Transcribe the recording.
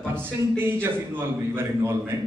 Percentage of involvement, your involvement.